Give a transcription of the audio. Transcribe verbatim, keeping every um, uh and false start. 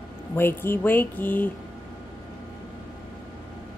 Wakey, wakey.